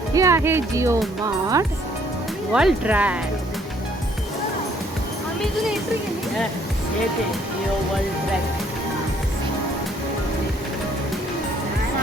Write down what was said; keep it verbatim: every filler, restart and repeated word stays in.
हे आहे Jio mart world track. आम्ही इथून एंट्री केली. हे ते जिओ वर्ल्ड ट्रॅक.